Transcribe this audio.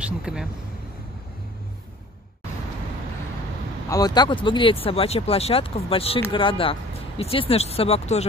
Башенками. А вот так вот выглядит собачья площадка в больших городах. Естественно, что собак тоже